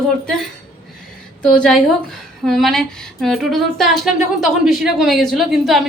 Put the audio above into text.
ধরতে। তো যাই হোক, মানে টোটো ধরতে আসলাম যখন, তখন বৃষ্টিটা কমে গেছিলো, কিন্তু আমি।